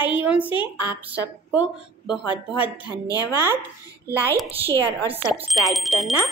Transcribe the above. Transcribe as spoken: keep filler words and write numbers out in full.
से आप सबको बहुत बहुत धन्यवाद। लाइक, शेयर और सब्सक्राइब करना।